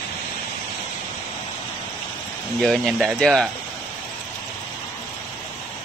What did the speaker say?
Dừa nhìn đẹp chưa?